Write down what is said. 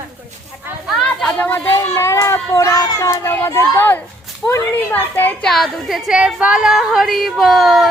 আজ আমাদের ন্যাড়া পোড়া কাজ আমাদের দল, পূর্ণিমাতে চাঁদ উঠেছে, বলো হরি বল।